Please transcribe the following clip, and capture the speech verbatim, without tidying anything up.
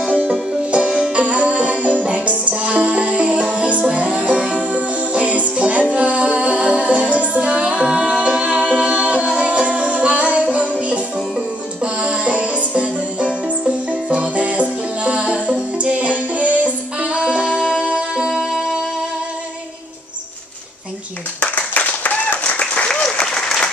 And next time he's wearing his clever disguise, I won't be fooled by his feathers, for there's blood in his eyes. Thank you.